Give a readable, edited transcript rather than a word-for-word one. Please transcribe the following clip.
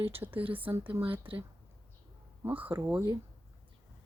3-4 см, махрові.